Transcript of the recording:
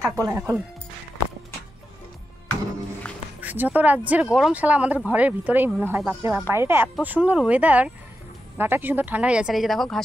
থাকবো না এখন। যত রাজ্যের গরম শালা আমাদের ঘরের ভিতরেই মনে হয়, বাপরে বাপ। বাইরেটা এত সুন্দর ওয়েদার, গাটা কি সুন্দর ঠান্ডা হয়ে যাচ্ছে। আর এই যে দেখো ঘাস।